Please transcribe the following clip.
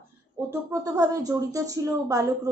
ওতপ্রোতভাবে জড়িত ছিল বালক।